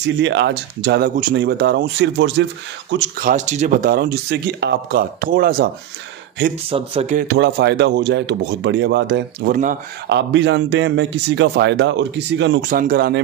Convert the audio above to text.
इसीलिए आज ज़्यादा कुछ नहीं बता रहा हूँ, सिर्फ और सिर्फ कुछ खास चीज़ें बता रहा हूँ जिससे कि आपका थोड़ा सा हित सद सके, थोड़ा फ़ायदा हो जाए तो बहुत बढ़िया बात है। वरना आप भी जानते हैं मैं किसी का फ़ायदा और किसी का नुकसान कराने।